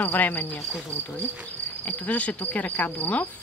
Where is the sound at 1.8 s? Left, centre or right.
Left.